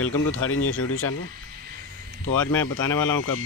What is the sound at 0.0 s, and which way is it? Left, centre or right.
Speech, left.